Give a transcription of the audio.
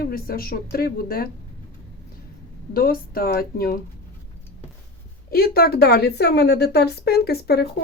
Дивлюся, що 3 буде достатньо. І так далі. Це в мене деталь спинки з переходом.